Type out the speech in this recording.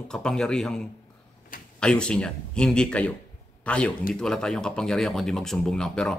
Kapangyarihang ayusin yan. Hindi kayo. Tayo, hindi wala tayong kapangyarihan kundi magsumbong lang. Pero